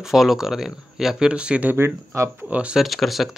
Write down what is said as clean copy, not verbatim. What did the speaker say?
Follow कर देना, या फिर सीधे भी आप सर्च कर सकते।